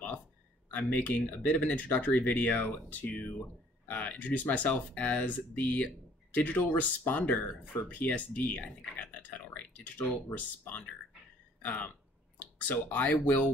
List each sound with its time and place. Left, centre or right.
0.7 s speech: left